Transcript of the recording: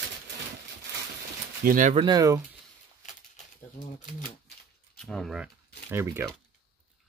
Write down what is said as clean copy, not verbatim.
You never know. Doesn't want to come out. All right. Here we go.